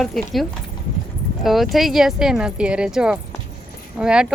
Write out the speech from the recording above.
કરતી થયું તો થઈ ગયા છે ને અત્યારે જો હવે આટો.